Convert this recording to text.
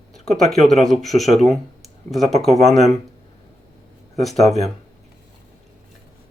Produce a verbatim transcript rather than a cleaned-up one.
Tylko taki od razu przyszedł w zapakowanym zestawie.